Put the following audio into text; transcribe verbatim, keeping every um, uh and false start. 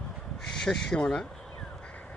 শেষ সীমানা।